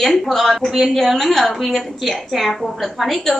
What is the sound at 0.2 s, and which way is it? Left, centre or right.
A woman's voice, centre.